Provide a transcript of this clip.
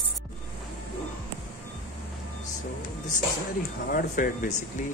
So this is very hard fat basically.